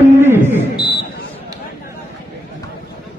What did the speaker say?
19।